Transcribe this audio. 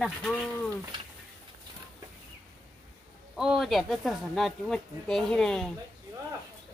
Ô, giờ tôi cho nó chúng mình chỉ thế này.